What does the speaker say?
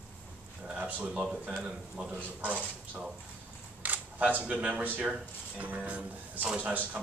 I absolutely loved it then and loved it as a pro. So I've had some good memories here, and it's always nice to come.